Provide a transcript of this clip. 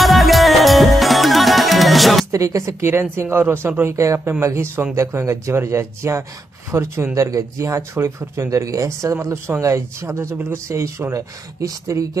इस तरीके से किरण सिंह और रोशन रोही का यहाँ पे मगही सॉन्ग देखोगे जबरदस्त। जी हाँ, फॉर्चूनर के, जी हाँ, छोड़ी फॉर्चूनर के, ऐसा मतलब सॉन्ग है। जी हाँ दोस्तों, बिल्कुल सही सुन रहे। इस तरीके।